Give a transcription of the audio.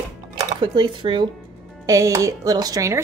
Quickly through a little strainer.